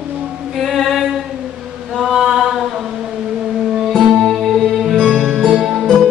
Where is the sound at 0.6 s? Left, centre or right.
Centre.